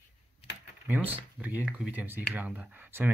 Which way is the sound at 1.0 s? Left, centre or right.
Right.